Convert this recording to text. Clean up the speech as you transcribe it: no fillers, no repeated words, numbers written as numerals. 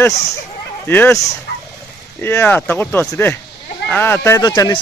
Yes, yes. Yeah, takot to ase de. Tai to janise.